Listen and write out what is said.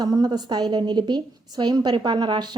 సమున్నత స్థాయిలో నిలిపి స్వయం పరిపాలన రాష్ట్రం.